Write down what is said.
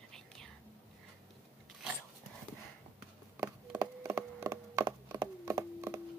And yeah, so.